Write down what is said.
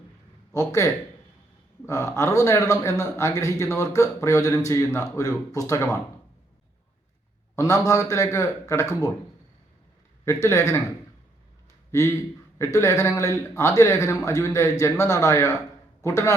ഒക്കെ അറിവ് നേടണം എന്ന് ആഗ്രഹിക്കുന്നവർക്ക് പ്രയോജനം ചെയ്യുന്ന ഒരു പുസ്തകമാണ്. ഒന്നാം ഭാഗത്തിലേക്ക് കടക്കുമ്പോൾ 8 ലേഖനങ്ങൾ. ഈ 8 ലേഖനങ്ങളിൽ ആദ്യ ലേഖനം അജുവിന്റെ ജന്മനാടായ കുട്ടനാട്.